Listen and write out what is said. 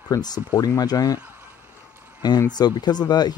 Prince supporting my giant. And so because of that,